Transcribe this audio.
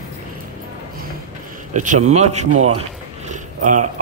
It's a much more